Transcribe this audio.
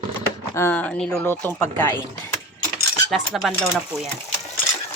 Nilulutong pagkain. Last na banlaw na po yan.